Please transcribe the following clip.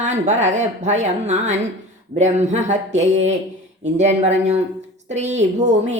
പറകെ ഭയന്നാൻ ബ്രഹ്മഹത്യയെ. ഇന്ദ്രൻ പറഞ്ഞു, സ്ത്രീ ഭൂമി.